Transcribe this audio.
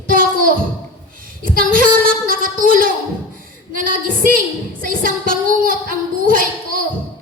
Ito ako, isang hamak na katulong na nagising sa isang bangungot ang buhay ko.